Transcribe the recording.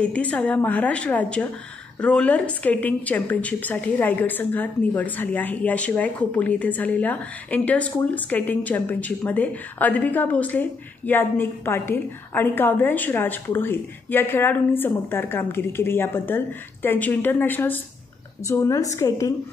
33व्या महाराष्ट्र राज्य roller skating चॅम्पियनशिपसाठी Raigad संघात निवड झाली आहे. याशिवाय खोपोली येथे झालेल्या इंटरस्कूल स्केटिंग चॅम्पियनशिपमध्ये अद्विका भोसले, याज्ञिक पाटील आणि काव्यांश राज पुरोहित या खेळाडूंनी चमकदार कामगिरी केली. याबद्दल त्यांची international zonal skating.